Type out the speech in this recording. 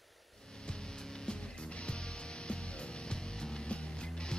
No.